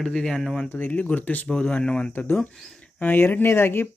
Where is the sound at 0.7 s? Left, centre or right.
Left.